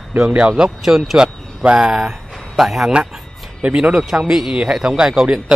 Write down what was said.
Đường đèo dốc trơn trượt và tải hàng nặng. Bởi vì nó được trang bị hệ thống gài cầu điện tử.